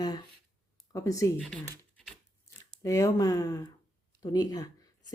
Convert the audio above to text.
ก็เป็น4ค่ะ แล้วมา ตัวนี้ค่ะ